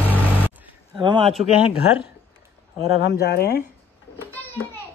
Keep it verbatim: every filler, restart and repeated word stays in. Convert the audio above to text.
अब हम आ चुके हैं घर और अब हम जा रहे हैं।